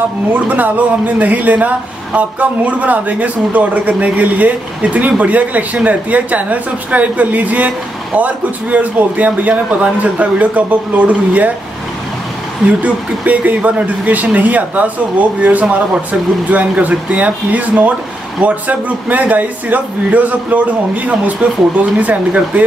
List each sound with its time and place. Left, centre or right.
0.3 s speech: right
12.6 s speech: right